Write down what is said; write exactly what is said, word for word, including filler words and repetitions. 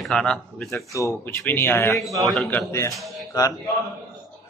खाना अभी तक तो कुछ भी नहीं आया, ऑर्डर करते हैं। कर।